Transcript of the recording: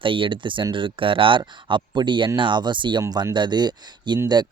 எடுத்து சென்றிருக்கிறார். அப்படி என்ன அவசியம் வந்தது? இந்த